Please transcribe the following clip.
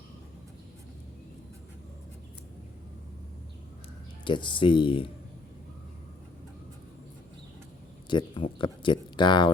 74 76กับ79